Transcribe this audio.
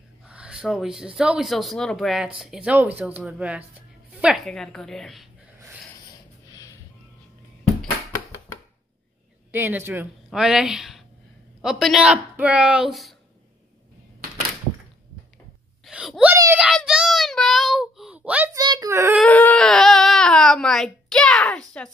It's always those little brats. It's always those little brats. Frick, I gotta go there. They're in this room. Are they? Open up, bros. What are you guys doing, bro? What's it? Oh my gosh, that's